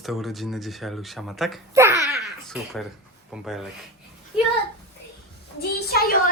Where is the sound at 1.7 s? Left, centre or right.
Centre.